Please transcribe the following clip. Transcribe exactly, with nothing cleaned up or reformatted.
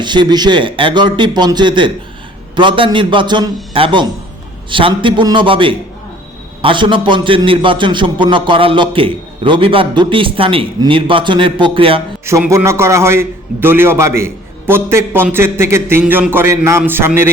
সে বিষয়ে এগারোটি পঞ্চায়েতের প্রধান নির্বাচন এবং শান্তিপূর্ণভাবে আসন্ন পঞ্চায়েত নির্বাচন সম্পন্ন করার লক্ষ্যে রবিবার দুটি স্থানে নির্বাচনের প্রক্রিয়া সম্পূর্ণ করা হয় দলীয়ভাবে। প্রত্যেক পঞ্চায়েত থেকে তিনজন করে নাম সামনে।